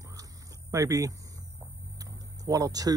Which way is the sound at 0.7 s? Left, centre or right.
Centre.